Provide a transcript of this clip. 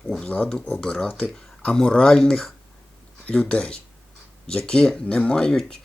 У владу обирати аморальних людей, які не мають.